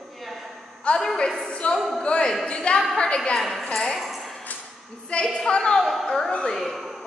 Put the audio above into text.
Yeah. Other way, so good. Do that part again, okay? And say tunnel early.